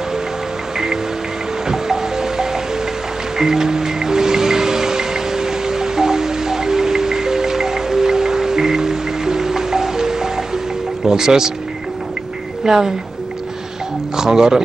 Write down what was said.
Ոնց ես։ Լավ եմ։ Կխանգարեմ։